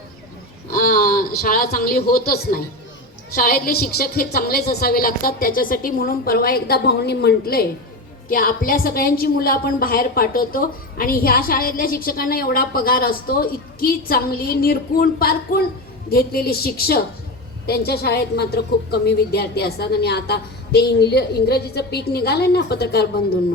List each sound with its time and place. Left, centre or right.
0.7 s a man's voice: left